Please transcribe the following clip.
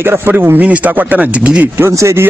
Ikala pali bu minister, akwata na degree. Lyonse.